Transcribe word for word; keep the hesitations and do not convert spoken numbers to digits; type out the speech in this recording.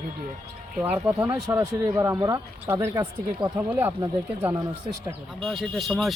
Video. তো আর কথা নয়, সরাসরি এবার আমরা তাদের কাছ থেকে কথা বলে আপনাদেরকে জানানোর চেষ্টা করি। আমরা সেটা সময়।